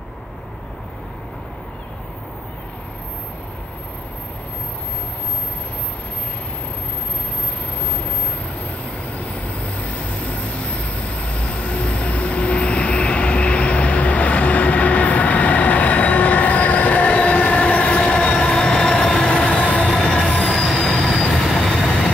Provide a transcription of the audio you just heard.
(no speech)